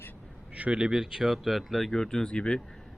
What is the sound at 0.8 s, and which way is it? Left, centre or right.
Speech, centre.